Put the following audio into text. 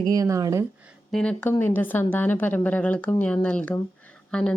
നാട് നിനക്കും നിന്റെ സന്താന പരമ്പരകൾക്കും ഞാൻ നൽകും.